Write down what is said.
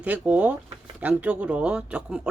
대고 양쪽으로 조금.